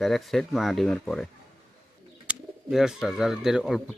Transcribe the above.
Direct set মা ডিমের পরে। ভিউয়ার্সরা, যাদের অল্প।